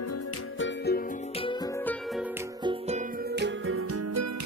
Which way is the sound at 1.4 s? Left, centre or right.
Centre.